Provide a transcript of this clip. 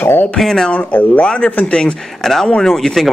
All pan out, a lot of different things, and I want to know what you think about.